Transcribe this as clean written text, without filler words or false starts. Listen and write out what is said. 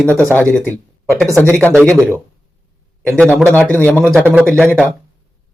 ഇന്നത്തെ സാഹചര്യത്തിൽ ഒറ്റയ്ക്ക് സഞ്ചരിക്കാൻ ധൈര്യം വരുമോ? എന്തേ നമ്മുടെ നാട്ടിൽ നിയമങ്ങളും ചട്ടങ്ങളൊക്കെ ഇല്ലാഞ്ഞിട്ടാ?